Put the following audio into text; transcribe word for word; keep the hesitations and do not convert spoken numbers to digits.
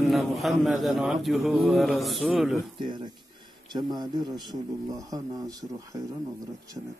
Muhammeden abduhu ve resuluh. Diyerek cemali Resulullah'a nazır hayran olarak cennet.